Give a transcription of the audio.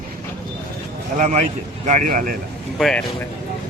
त्याला माहिती आहे गाडी वाल्याला. बर बर.